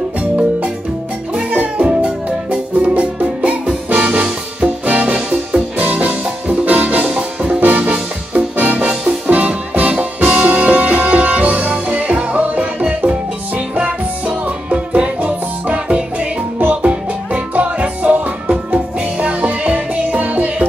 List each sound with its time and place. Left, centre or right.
1.5 s music: right
1.9 s music: right
5.1 s music: centre
5.8 s music: right